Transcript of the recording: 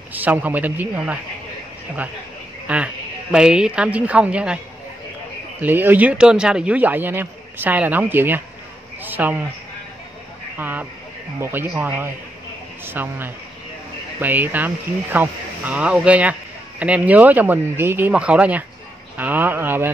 Xong 0789 không đây. Ok. À 7890 chứ đây. Lì ở dưới trên sao thì dưới vậy nha anh em. Sai là nó không chịu nha. Xong một cái chiếc hoa thôi. Xong này. 7890. Đó, ok nha. Anh em nhớ cho mình cái mật khẩu đó nha. Đó, rồi.